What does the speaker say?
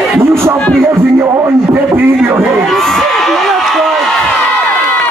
You shall be having your own baby in your hands. Man of God.